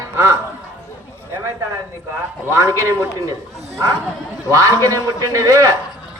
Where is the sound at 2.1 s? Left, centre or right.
Right.